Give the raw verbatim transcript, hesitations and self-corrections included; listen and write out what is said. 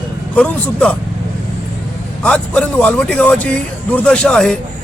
करून सुद्धा आजपर्यंत वालवटी गावाची दुर्दशा आहे.